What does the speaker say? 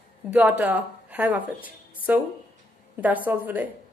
got a hang of it. So that's all for today.